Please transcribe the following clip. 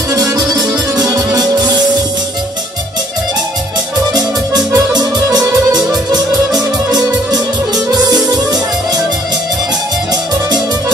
(no speech)